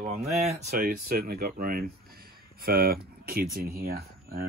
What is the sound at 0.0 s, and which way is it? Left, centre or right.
Speech, right.